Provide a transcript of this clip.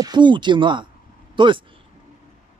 Путина. То есть.